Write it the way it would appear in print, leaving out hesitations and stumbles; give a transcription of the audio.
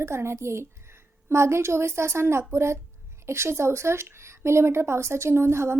करण्यात येईल. मागील 24 तासांत नागपुरात 164 मिलीमीटर पावसाची नोंद हवामान.